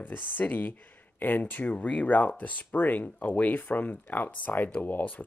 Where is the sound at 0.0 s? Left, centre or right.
Left.